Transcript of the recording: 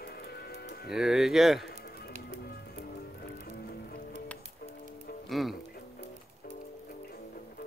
Here you go.